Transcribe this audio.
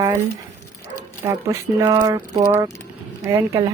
Tapos Knorr pork. Ayan, kalahati.